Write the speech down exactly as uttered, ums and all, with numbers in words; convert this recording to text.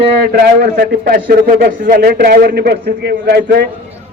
Driver साठी पाचशे रुपये बक्षीस आले. ड्रायव्हरनी बक्षीस घेऊन जायचंय.